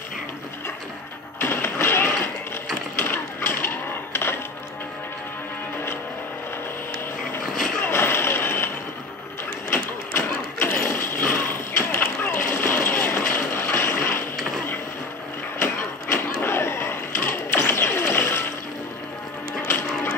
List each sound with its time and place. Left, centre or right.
1.4 s music: left
3.0 s cash register: left
7.3 s vehicle: left
9.7 s a sound: left
15.6 s a sound: left
19.6 s music: left